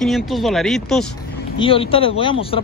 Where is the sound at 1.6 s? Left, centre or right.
Left.